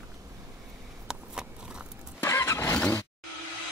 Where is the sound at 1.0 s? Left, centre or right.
Centre.